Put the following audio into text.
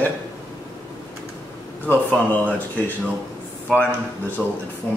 It's a little fun, little educational, fun, little informative.